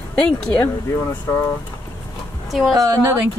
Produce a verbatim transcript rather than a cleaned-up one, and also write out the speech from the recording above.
Thank you. Uh, do you want a straw? Do you want a straw? Uh, no, thank you.